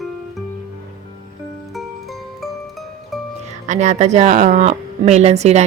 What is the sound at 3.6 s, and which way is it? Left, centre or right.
Speech, right.